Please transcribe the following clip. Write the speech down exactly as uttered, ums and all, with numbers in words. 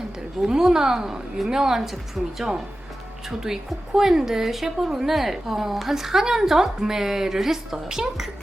너무나 유명한 제품이죠. 저도 이 코코핸들 쉐브론을 어, 한 사 년 전 구매를 했어요. 핑크.